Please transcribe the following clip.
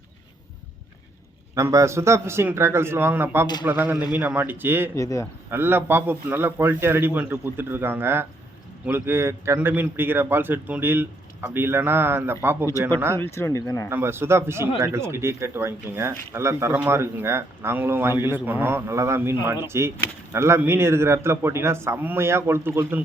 நம்ம சுதா ஃபிஷிங் ட்ராக்கல்ஸில் வாங்கின பாப்பப்பில் தாங்க இந்த மீனை மாட்டிச்சு. எது? நல்லா பாப்பப் நல்லா குவாலிட்டியாக ரெடி பண்ணிட்டு கொடுத்துட்ருக்காங்க. உங்களுக்கு கெண்டை மீன் பிடிக்கிற பால் செட் தூண்டில், அப்படி இல்லைன்னா இந்த பாப்பப் வேணும்னா விழிச்சிட வேண்டியது தானே. நம்ம சுதா ஃபிஷிங் ட்ராக்கல்ஸ் கிட்டே கேட்டு வாங்கிக்கோங்க. நல்லா தரமாக இருக்குங்க. நாங்களும் வாங்கி யூஸ் பண்ணோம். நல்லா தான் மீன் மாட்டுச்சு. நல்லா மீன் இருக்கிற இடத்துல போட்டிங்கன்னா செம்மையாக கொளுத்து கொளுத்துன்னு.